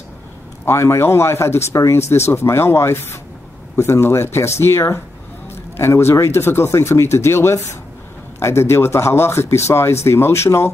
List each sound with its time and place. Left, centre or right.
0.7 s speech: left